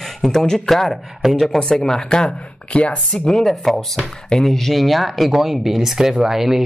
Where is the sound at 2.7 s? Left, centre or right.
Left.